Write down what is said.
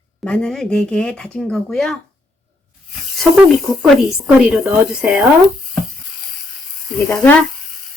마늘 4개 다진 거고요. 소고기 국거리로 넣어주세요. 여기다가.